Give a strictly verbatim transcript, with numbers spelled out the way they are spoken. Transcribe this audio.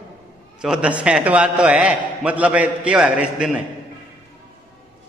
चौदह से एतवार तो है, मतलब क्या होया करे इस दिन?